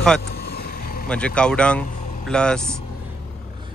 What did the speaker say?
खत म्हणजे कावडंग प्लस.